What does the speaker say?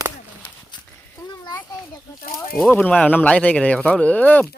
น้ำลายใส่เดี๋ยวก็เซา โอ้ เพิ่นว่าน้ำลายใส่ก็ได้เขาเซาเด้อ